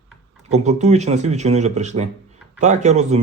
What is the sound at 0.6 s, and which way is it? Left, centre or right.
Speech, centre.